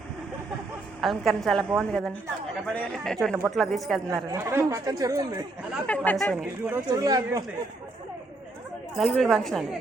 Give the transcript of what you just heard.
అలంకరణ చాలా బాగుంది కదండి. చూడండి, బుట్టలో తీసుకెళ్తున్నారు మనసుని. నలుగురు ఫంక్షన్ అండి.